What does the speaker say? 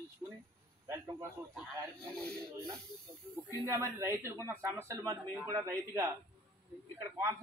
తీసుకుని వెళ్ళటం కోసం వచ్చిన కార్యక్రమం ఈ రోజున. ముఖ్యంగా మరి రైతులకు ఉన్న సమస్యలు, మరి మేము కూడా రైతుగా ఇక్కడ.